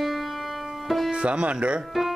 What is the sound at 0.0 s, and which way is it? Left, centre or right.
Music, centre.